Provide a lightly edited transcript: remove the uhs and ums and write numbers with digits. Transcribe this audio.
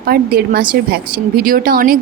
আর 1.5 মাসের ভ্যাকসিন। ভিডিওটা অনেক।